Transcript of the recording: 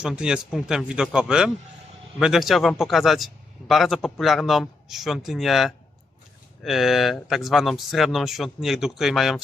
Świątynię z punktem widokowym. Będę chciał Wam pokazać bardzo popularną świątynię, tak zwaną Srebrną Świątynię, do której mają